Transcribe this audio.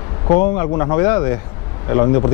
Con algunas novedades. La Unión Deportiva.